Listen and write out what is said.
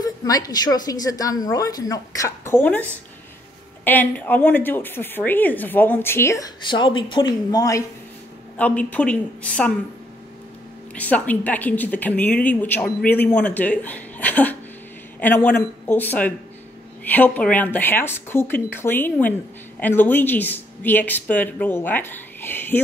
Making sure things are done right and not cut corners. And I want to do it for free as a volunteer. So I'll be putting something back into the community, which I really want to do. And I want to also help around the house, cook and clean, and Luigi's the expert at all that.